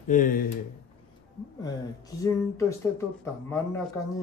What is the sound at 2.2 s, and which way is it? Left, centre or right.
Speech, centre.